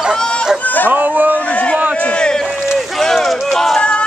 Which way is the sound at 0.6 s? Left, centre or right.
Left.